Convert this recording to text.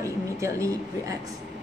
Immediately reacts.